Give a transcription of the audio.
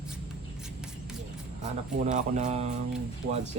Hanap muna ako ng quad.